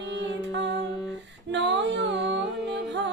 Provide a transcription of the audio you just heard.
মেধা নয়ন।